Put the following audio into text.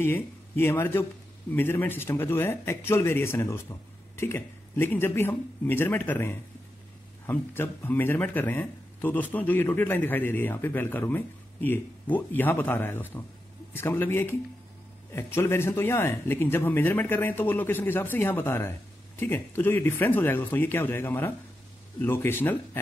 ये हमारे जो मेजरमेंट सिस्टम का जो है एक्चुअल वेरिएशन है दोस्तों, ठीक है। लेकिन जब भी हम मेजरमेंट कर रहे हैं, जब हम मेजरमेंट कर रहे हैं तो दोस्तों जो ये डॉटेड लाइन दिखाई दे रही है यहाँ पे बेल कर्व में, ये वो यहाँ बता रहा है दोस्तों। इसका मतलब ये है कि एक्चुअल वेरिएशन तो यहाँ है, लेकिन जब हम मेजरमेंट कर रहे हैं तो वो लोकेशन के हिसाब से यहाँ बता रहा है, ठीक है। तो जो ये डिफरेंस हो जाएगा दोस्तों, ये क्या हो जाएगा हमारा लोकेशनल।